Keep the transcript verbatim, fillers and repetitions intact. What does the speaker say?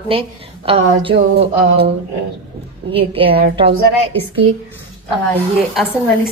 आपने जो ये ट्राउज़र है इसकी ये आसन वाली।